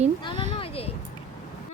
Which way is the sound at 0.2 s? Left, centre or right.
Centre.